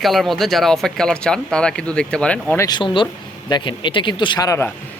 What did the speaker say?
Colour মধ্যে যারা off white colour চান তারা কিন্তু দেখতে পারেন, অনেক সুন্দর। দেখেন এটা কিন্তু সারারা।